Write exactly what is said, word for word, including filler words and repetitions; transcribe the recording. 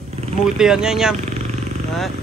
Mùi tiền nha anh em. Đấy.